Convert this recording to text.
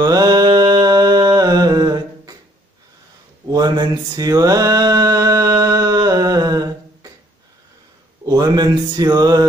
سواك ومن سواك ومن سواك.